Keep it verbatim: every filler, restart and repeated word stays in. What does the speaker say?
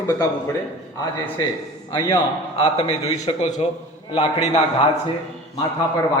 બતાવવું પડે. આ જે છે અહીંયા, આ તમે જોઈ શકો છો, લાકડીના ઘા છે માથા પર.